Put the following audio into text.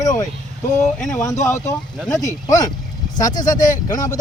હોય તો એને વાંધો આવતો નથી. પણ સાથે સાથે ઘણા બધા.